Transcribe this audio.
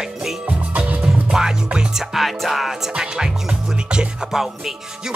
Me? Why you wait till I die to act like you really care about me? You